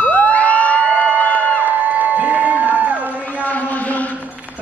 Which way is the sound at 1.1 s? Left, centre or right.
Left.